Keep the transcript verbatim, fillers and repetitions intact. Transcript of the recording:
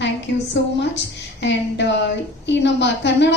Thank you so much. And ಈ ನಮ್ಮ ಕನ್ನಡ.